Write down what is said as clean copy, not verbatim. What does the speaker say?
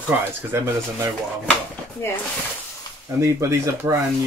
Surprise, because Emma doesn't know what I've got. Yeah. But these are brand new.